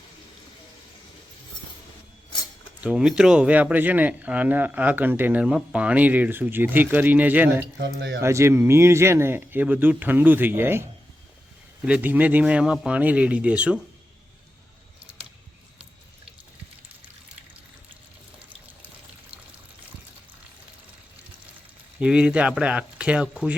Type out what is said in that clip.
તો મિત્રો, હવે આપણે છે ને આના આ કન્ટેનરમાં પાણી રેડશું, જેથી કરીને છે ને આ જે મીણ છે ને એ બધું ઠંડુ થઈ જાય. એટલે ધીમે ધીમે એમાં પાણી રેડી દેશું. એવી રીતે આપણે આખે આખું છે.